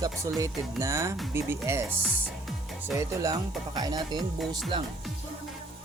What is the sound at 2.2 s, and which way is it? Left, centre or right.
Music, centre.